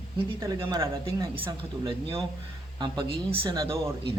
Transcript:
Hindi talaga mararating ng isang katulad nyo ang pagiging senador.